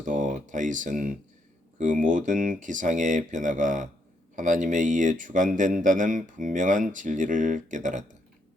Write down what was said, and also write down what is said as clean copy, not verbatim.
다윗은 그 모든 기상의 변화가 하나님에 의해 주관된다는 분명한 진리를 깨달았다.